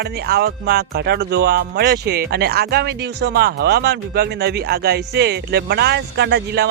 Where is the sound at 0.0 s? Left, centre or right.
Right.